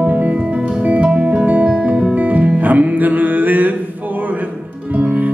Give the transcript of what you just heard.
I'm gonna live forever.